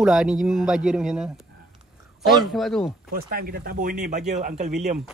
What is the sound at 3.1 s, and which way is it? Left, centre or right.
Speech, right.